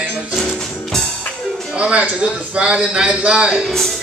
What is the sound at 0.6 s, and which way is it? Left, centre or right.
Music, centre.